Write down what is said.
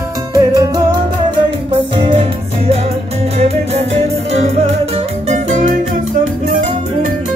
Perdona la impaciencia que venga a perturbar tus sueños tan profundos.